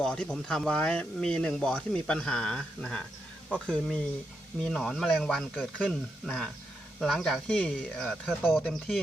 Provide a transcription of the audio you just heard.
บ่อที่ผมทำไว้มีหนึ่งบ่อที่มีปัญหานะฮะก็คือมีหนอนแมลงวันเกิดขึ้นนะฮะหลังจากที่เธอโตเต็มที่